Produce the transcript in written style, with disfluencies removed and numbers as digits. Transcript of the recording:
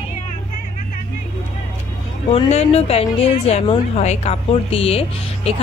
অন্যান্য প্যান্ডেল যেমন হয় কাপড় দিয়ে, এখানে।